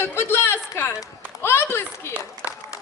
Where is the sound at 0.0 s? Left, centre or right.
Left.